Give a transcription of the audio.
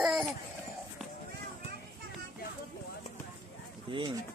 停。